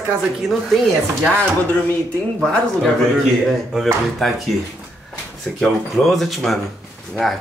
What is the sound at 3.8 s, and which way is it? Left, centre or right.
Speech, centre.